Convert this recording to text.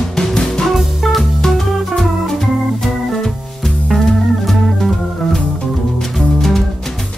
(no speech)